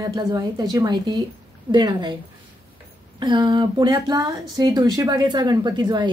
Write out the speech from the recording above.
पुण्यातला जो आहे त्याची माहिती देणार आहे. पुण्यातला श्री तुळशीबागेचा गणपती जो आहे.